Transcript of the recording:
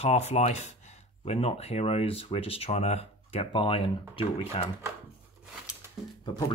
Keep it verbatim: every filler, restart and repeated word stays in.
Half-Life. We're not heroes, we're just trying to get by and do what we can. But probably